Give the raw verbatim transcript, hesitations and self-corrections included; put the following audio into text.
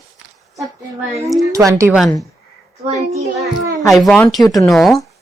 Chapter one. Twenty one. Twenty-one. I want you to know.